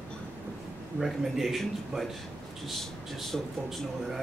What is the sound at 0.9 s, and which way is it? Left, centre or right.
Speech, centre.